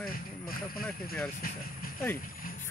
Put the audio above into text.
मोखांखौ नायफैबाय आरो सेसा ओइ।